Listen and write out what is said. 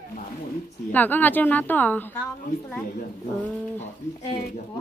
Là có ngà cho nó to. Ừ.